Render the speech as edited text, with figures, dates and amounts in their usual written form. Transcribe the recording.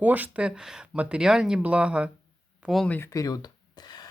Кошти, матеріальні блага, повний вперед.